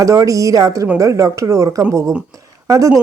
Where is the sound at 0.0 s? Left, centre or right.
Right.